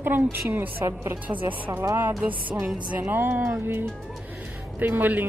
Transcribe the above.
Prontinho, sabe, pra tu fazer as saladas, 1,19. Tem molhinho.